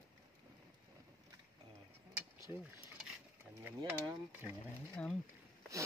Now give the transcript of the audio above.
Sus. Yum, yum, yum. Yum, yum, yum.